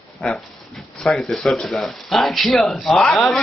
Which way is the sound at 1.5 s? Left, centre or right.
Centre.